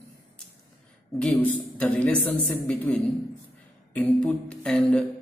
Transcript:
Gives the relationship between input and